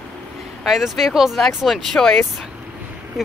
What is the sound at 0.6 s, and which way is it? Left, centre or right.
Speech, centre.